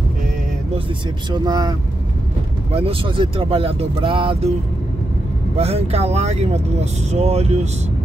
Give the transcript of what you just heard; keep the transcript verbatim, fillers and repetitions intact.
é, nos decepcionar, vai nos fazer trabalhar dobrado, vai arrancar lágrimas dos nossos olhos.